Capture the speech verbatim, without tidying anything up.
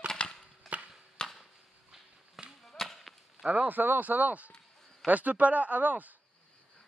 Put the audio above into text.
Avance, avance, avance. Reste pas là, avance.